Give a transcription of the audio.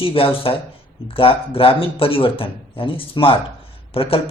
व्यवसाय ग्रामीण परिवर्तन यानी स्मार्ट प्रकल्प।